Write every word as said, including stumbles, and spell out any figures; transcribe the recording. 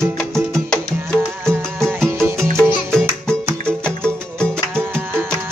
Dunia ini cuma.